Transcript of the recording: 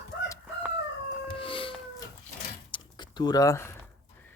Która